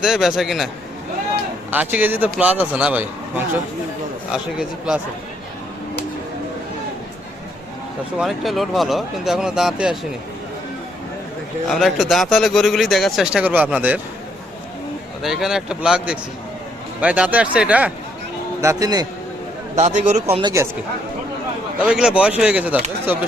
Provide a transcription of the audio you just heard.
বেচা কিনা 80 কেজি তো প্লাস আছে না ভাই মাংস? 80 কেজি প্লাস। দর্শক, অনেকটা লোড ভালো, কিন্তু এখনো দাঁতে আসেনি। আমরা একটু দাঁতালে গরুগুলি দেখার চেষ্টা করবো আপনাদের। এখানে একটা ব্ল্যাক দেখছি ভাই, দাঁতে আসছে এটা? দাঁতে নেই, দাঁতে গরু কম নাকি আজকে? তবে এগুলো বয়স হয়ে গেছে দর্শক, 24।